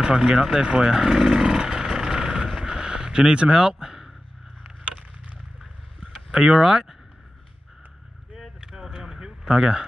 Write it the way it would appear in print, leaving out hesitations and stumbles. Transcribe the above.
If I can get up there for you. Do you need some help? Are you all right? Yeah, just fell down the hill. Bugger.